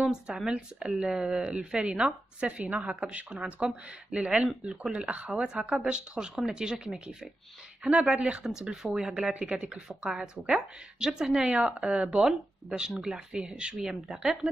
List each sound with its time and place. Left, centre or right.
0.0 s speech: centre